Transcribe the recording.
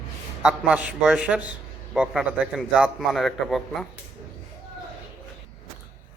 8 মাস বয়সের বকনাটা দেখেন, জাত মানের একটা বকনা।